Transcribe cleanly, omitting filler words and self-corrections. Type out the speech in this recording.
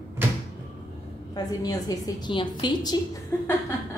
Fazer minhas receitinhas fit.